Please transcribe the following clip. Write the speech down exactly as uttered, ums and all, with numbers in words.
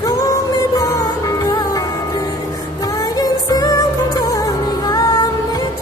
คงไม่บางราตรีได้ยินเสียงของเธอในยามนิ